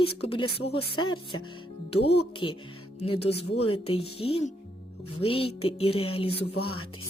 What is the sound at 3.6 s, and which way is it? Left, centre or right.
Speech, left.